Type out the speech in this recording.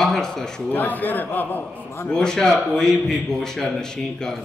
बाहर सा शोर है। गोशा कोई भी गोशा नशी का।